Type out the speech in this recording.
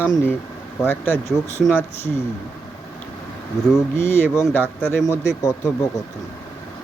সামনে কয়েকটা জোক শোনাচ্ছি। রোগী এবং ডাক্তারের মধ্যে কথোপকথন।